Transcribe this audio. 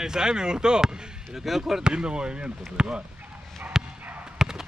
Esa me gustó. Pero quedó corto. Lindo movimiento, pero igual.